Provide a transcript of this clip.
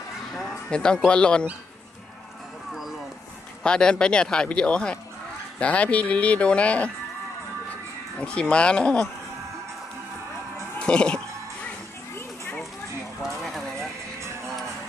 ไม่ต้องกลัวหล่น พาเดินไปเนี่ยถ่ายวิดีโอให้ เดี๋ยวให้พี่ลิลลี่ดูนะ ขี่ม้านะ หมวกวางหน้ามาแล้ว